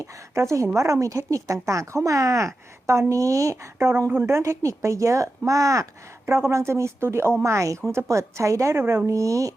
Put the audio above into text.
เราจะเห็นว่าเรามีเทคนิคต่างๆ เข้ามา ตอนนี้เราลงทุนเรื่องเทคนิคไปเยอะมาก เรากำลังจะมีสตูดิโอใหม่ คงจะเปิดใช้ได้เร็วๆนี้